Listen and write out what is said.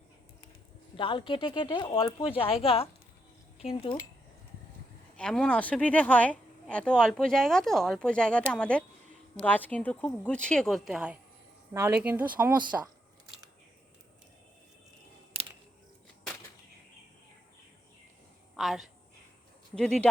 ডাল কেটে কেটে অল্প জায়গা, কিন্তু এমন অসুবিধে হয়, এত অল্প জায়গা, তো অল্প জায়গাতে আমাদের গাছ কিন্তু খুব গুছিয়ে করতে হয়, নাহলে কিন্তু সমস্যা। আর যদি